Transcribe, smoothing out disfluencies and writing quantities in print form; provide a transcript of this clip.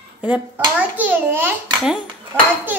ഇത്. ഓട്ടിയില്ലേ? ഏ? ഓട്ടി.